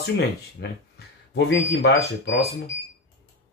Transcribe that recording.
Facilmente, né? Vou vir aqui embaixo, próximo.